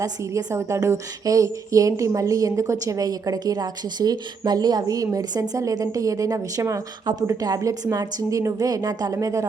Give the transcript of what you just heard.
Serious అవుతాడు. ఏయ్ ఏంటి మళ్ళీ ఎందుకు వచ్చేవే ఇక్కడికి రాక్షసి? మళ్ళీ అవి మెడిసిన్సా లేదంటే ఏదైనా విషమా? అప్పుడు ట్యాబ్లెట్స్ మార్చింది నువ్వే, నా తల మీద.